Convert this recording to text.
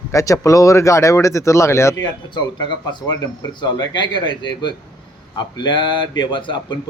काय चप्पल वगैरे गाड्या बिड्या तिथं लागल्यात. आता चौथा का पाचवा डंपर चालू आहे. काय करायचंय बघ, आपल्या देवाचं आपण.